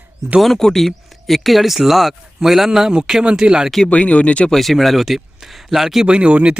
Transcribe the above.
2 कोटी 41 लाख महिलांना मुख्यमंत्री लाडकी बहीण योजनेचे पैसे मिळाले होते. लाडकी बहीण योजनेतील.